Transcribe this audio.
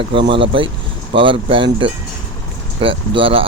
కార్యక్రమాలపై power point ద్వారా.